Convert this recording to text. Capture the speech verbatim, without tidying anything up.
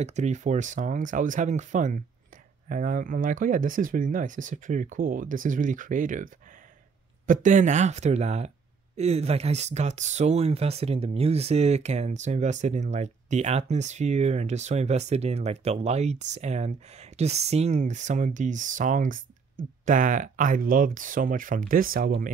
Like three, four songs, I was having fun. And I'm, I'm like, "Oh yeah, this is really nice. This is pretty cool. This is really creative." But then after that, it, like I got so invested in the music and so invested in like the atmosphere and just so invested in like the lights and just seeing some of these songs that I loved so much from this album.